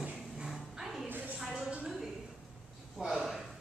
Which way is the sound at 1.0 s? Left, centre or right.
Right.